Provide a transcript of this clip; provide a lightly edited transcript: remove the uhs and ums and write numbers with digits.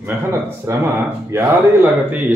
మెహనత్ శ్రమ, ప్యారీ లగతి.